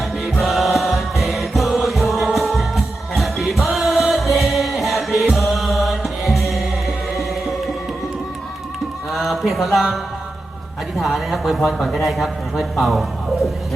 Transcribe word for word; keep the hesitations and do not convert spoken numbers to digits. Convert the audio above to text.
Happy birthday to you. Happy birthday, Happy birthday. อ่าเพียงสอนราม อธิษฐานนะครับอวยพรก่อนก็ได้ครับค่อยเป่า